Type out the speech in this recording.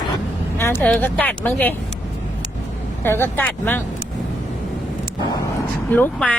เธอก็กัดมั่งดิ เธอก็กัดมั่ง ลุกมา